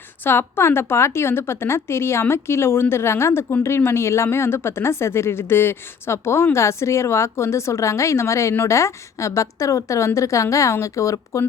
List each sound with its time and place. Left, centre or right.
0.3 s a woman's voice: left